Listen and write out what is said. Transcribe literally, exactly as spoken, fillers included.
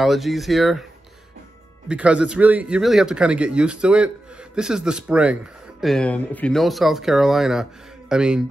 Analogies here, because it's really, you really have to kind of get used to it. This is the spring, and if you know South Carolina, I mean,